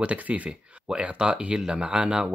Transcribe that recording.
وتكثيفه وإعطائه اللمعان.